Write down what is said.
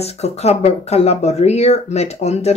Collaboreer met anderen.